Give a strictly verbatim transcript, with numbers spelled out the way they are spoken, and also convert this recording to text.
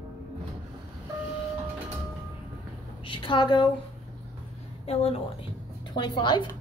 Chicago, Illinois. twenty-five.